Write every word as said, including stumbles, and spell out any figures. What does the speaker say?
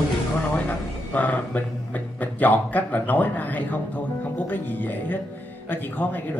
Chuyện khó nói lắm, mà mình mình mình chọn cách là nói ra hay không thôi, không có cái gì dễ hết. Nó chỉ khó ngay cái.